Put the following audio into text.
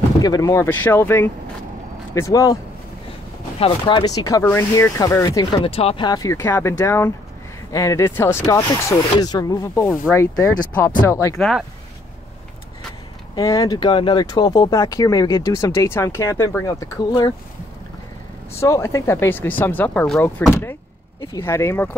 Give it more of a shelving as well. Have a privacy cover in here, cover everything from the top half of your cabin down. And it is telescopic, so it is removable right there. Just pops out like that. And we've got another 12 volt back here. Maybe we could do some daytime camping, bring out the cooler. So I think that basically sums up our Rogue for today. If you had any more questions,